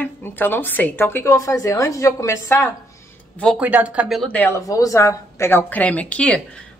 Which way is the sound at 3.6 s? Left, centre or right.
Centre.